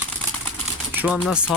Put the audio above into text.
Şu anda.